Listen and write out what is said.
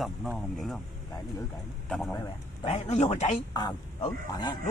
Không, nó không giữ không? Kệ nó giữ kệ nó. Trời bẻ bẻ. Bẻ nó vô mình chạy. Ờ. Ừ. Ờ nghe.